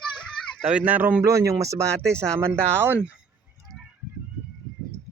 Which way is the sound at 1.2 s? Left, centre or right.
Right.